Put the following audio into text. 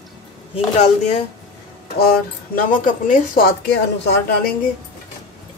हींग डाल दिया और नमक अपने स्वाद के अनुसार डालेंगे।